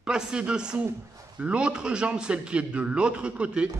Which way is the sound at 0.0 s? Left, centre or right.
Centre.